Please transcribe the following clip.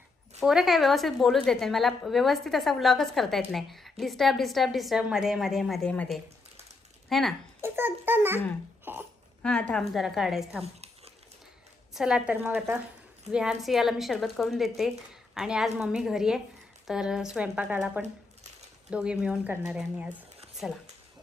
पोरं काय व्यवस्थित बोलूच देत नाही मला, व्यवस्थित असा व्लॉगच करता येत नाही. Disturb disturb disturb, मध्ये मध्ये मध्ये मध्ये, है ना? हां, थांब जरा, काढायचं, थांब. चला तर मग आता विहान सियाला मी सरबत करून देते आणि आज मम्मी घरी आहे, तर स्वयंपाकाला पण दोघे मिळून करणार आहे आम्ही आज. चला.